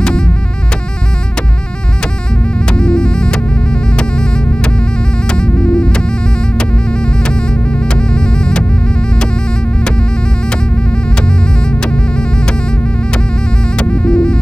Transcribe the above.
(no speech)